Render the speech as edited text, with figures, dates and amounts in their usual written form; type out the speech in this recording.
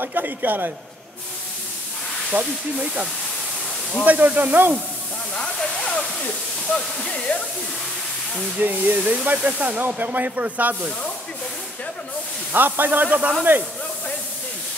Vai cair, caralho. Sobe em cima aí, cara. Não tá entortando, não? Tá nada aí, não, filho. Ô, sou engenheiro, filho. Engenheiro, aí não vai prestar, não. Pega uma reforçada aí. Não, filho, o bagulho não quebra, não, filho. Rapaz, já vai dobrar no meio. Não é resistente.